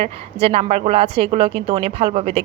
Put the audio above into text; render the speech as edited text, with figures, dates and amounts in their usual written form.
যে নাম্বারগুলো আছে এগুলো কিন্তু উনি ভালোভাবে।